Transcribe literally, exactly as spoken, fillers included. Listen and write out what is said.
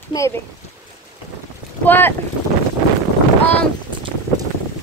Maybe. But, um,